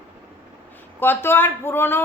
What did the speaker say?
কত আর পুরনো।